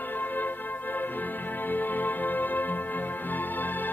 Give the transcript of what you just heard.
(no speech)